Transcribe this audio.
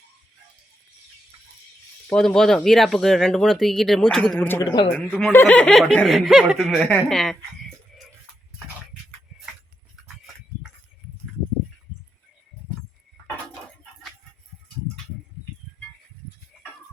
போதும் போதும், வீராப்புக்கு ரெண்டு மூணு தூக்கிட்டு மூச்சு குத்து பிடிச்சிக்கிட்டு இருக்காங்க. ரெண்டு மூணு தான் தர மாட்டேன், ரெண்டு மட்டும்தான். ஆ.